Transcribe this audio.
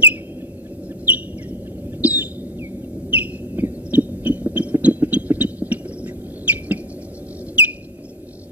(no speech)